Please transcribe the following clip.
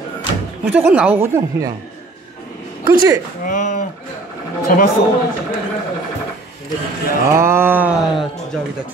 무조건 나오거든, 그냥. 그렇지! 아, 잡았어. 아, 주작이다.